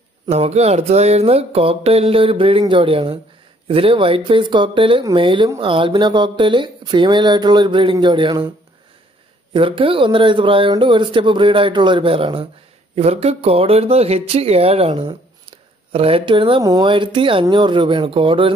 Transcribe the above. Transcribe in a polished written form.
നമുക്ക് അടുത്തതായി വരുന്നത് കോക്ടെയിലിന്റെ ഒരു ബ്രീഡിംഗ് ജോഡിയാണ്. ഇതിൽ white face cocktail മെയിലും ആൽബിനോ കോക്ടെയിൽ ഫീമെയിലായിട്ടുള്ള ഒരു ബ്രീഡിംഗ് ജോഡിയാണ്. ഇവർക്ക് 1.5 വയസ്സ് പ്രായമുണ്ട്. ഒരു സ്റ്റെപ്പ് ബ്രീഡായിട്ടുള്ള ഒരു പേരാണ്. ഇവർക്ക് കോഡ് വരുന്നത് H7 ആണ്. റേറ്റ് വരുന്നത് 3500 രൂപയാണ്. കോഡ് വരുന്നത്.